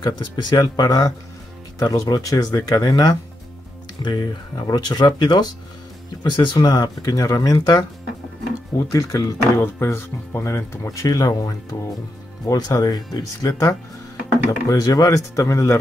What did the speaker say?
Especial para quitar los broches de cadena, de abroches rápidos. Y pues es una pequeña herramienta útil que te digo, puedes poner en tu mochila o en tu bolsa de bicicleta. La puedes llevar. Esta también es la